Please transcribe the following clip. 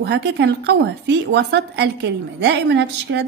وهكا كنلقاوه في وسط الكلمة. دائما هذا الشكل هذا.